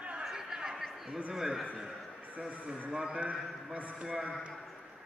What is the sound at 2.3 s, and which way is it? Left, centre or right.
A man's voice, right.